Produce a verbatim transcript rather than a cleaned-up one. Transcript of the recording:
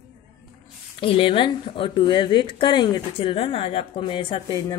Eleven और twelve read करेंगे। तो चिल्ड्रन, आज आपको मेरे साथ पेज नंबर।